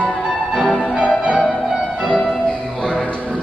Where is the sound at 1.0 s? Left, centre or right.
Right.